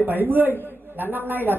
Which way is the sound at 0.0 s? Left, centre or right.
Right.